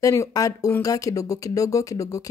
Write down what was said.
Then you add unga kidogo kidogo kidogo.